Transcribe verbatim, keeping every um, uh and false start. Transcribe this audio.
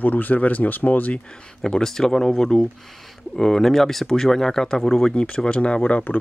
Vodu z reverzní osmózy nebo destilovanou vodu. Neměla by se používat nějaká ta vodovodní převařená voda a podobně.